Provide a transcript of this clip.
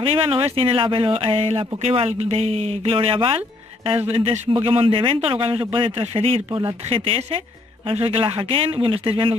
Arriba, ¿no ves? Tiene la Pokéball de Gloria Ball. Es un Pokémon de evento, lo cual no se puede transferir por la GTS, a no ser que la hackeen. Bueno, estáis viendo.